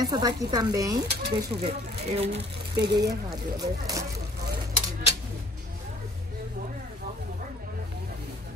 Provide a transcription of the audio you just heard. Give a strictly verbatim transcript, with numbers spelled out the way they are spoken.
Essa daqui também, deixa eu ver, eu peguei errado, olha só.